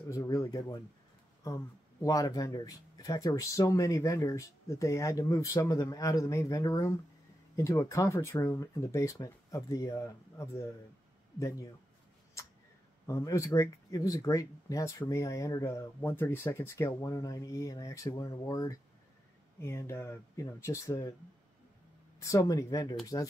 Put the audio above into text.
It was a really good one. A lot of vendors. In fact, there were so many vendors that they had to move some of them out of the main vendor room into a conference room in the basement of the venue. It was a great Nats for me. I entered a 1/32nd scale 109E, and I actually won an award. And you know, just so many vendors. That's